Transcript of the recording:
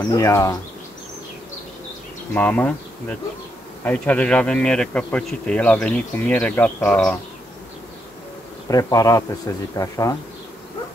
Colonia mamă, deci aici deja avem miere căpăcită. El a venit cu miere gata preparată, să zic așa.